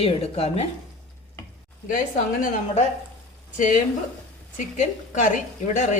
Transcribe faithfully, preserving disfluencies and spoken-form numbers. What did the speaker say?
എടുക്കാമേ guys. അങ്ങനെ നമ്മുടെ ചേമ്പ് ചിക്കൻ കറി ഇവിടെ.